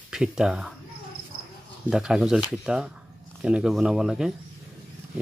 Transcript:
ফিটা, কাগজৰ ফিটা কেনেকৈ বনাব লাগে।